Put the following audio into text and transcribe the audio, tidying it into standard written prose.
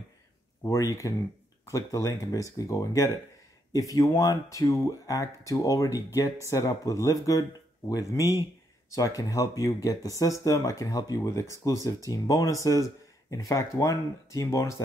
where you can click the link and basically go and get it. If you want to already get set up with LiveGood with me, so I can help you get the system, I can help you with exclusive team bonuses. In fact, one team bonus that